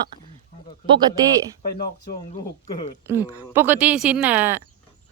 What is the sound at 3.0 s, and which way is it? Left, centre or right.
Speech, centre.